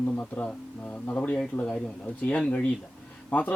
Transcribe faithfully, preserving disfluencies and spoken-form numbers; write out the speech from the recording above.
അത്ര ആ, നടപടിയായിട്ടുള്ള കാര്യമല്ല. അത് ചെയ്യാൻ കഴിയില്ല. മാത്രം.